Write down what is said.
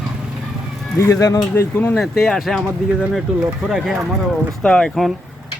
দিকে যেন যে কোনো নেতাই আসে, আমার দিকে যেন একটু লক্ষ্য রাখে। আমার অবস্থা এখন।